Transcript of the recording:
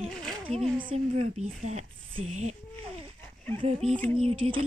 Give him some rubbies, that's it. Rubbies, and you do the